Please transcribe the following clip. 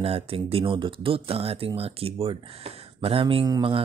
Nating dinudot-dot ang ating mga keyboard. Maraming mga